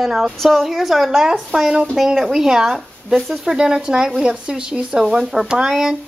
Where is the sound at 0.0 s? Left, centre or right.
Centre.